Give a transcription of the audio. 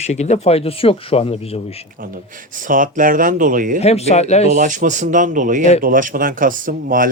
Şekilde faydası yok şu anda bize bu işin. Anladım. Saatlerden dolayı Hem ve saatler dolaşmasından dolayı, yani dolaşmadan kastım mahalle.